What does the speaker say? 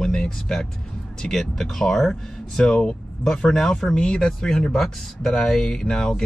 When they expect to get the car. So, but for now, for me, that's 300 bucks that I now get.